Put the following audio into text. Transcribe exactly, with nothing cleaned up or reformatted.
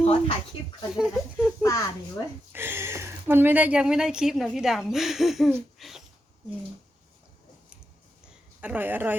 ขอถ่ายคลิปก่อนเลยนะป้านี่เว้ย มันไม่ได้ยังไม่ได้คลิปนะพี่ดำ อืม อร่อยอร่อย.